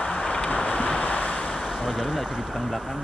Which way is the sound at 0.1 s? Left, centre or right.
Left.